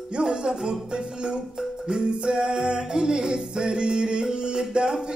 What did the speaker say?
يغزف الطفل من سائل السرير الدافئ.